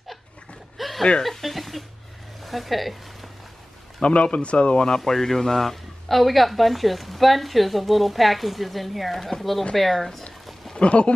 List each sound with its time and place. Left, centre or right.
0.7 s a sound: centre
1.2 s a woman's voice: centre
4.0 s speech: left
4.8 s speech: left
5.1 s a woman's voice: centre
10.8 s speech: left